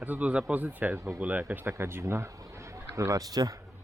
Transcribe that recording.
A co tu za pozycja jest w ogóle jakaś taka dziwna? Zobaczcie.